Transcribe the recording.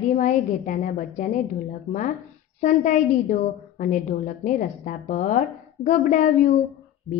દાદીમાએ ઘેટાના બચ્ચાને ઢોલકમાં સંતાઈ દીધો અને ઢોલકને રસ્તા પર ગબડાવ્યું.